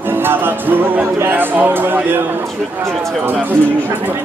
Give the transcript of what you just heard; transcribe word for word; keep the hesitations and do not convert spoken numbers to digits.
And have a two that small window.